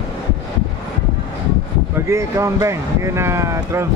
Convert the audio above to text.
Bagi akaun bank, dia nak transfer.